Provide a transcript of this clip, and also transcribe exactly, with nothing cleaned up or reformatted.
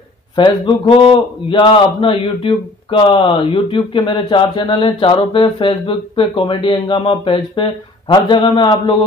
Facebook हो या अपना यूट्यूब का, यूट्यूब के मेरे चार चैनल हैं, चारों पे, फेसबुक पे कॉमेडी हंगामा पेज पे, हर जगह मैं आप लोगों।